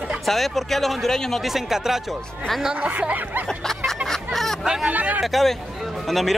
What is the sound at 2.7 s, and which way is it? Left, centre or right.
Speech, right.